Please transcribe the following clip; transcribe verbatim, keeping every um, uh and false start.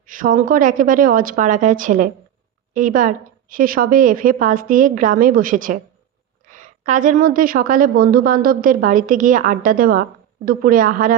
শঙ্কর একেবারে অজপাড়াগাঁয়ের ছেলে। এইবার সে সবে এফ এ পাস দিয়ে গ্রামে বসেছে। কাজের মধ্যে সকালে বন্ধুবান্ধবদের বাড়িতে গিয়ে আড্ডা দেওয়া, দুপুরে আহার।